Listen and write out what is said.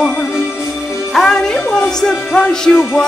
And it was the price you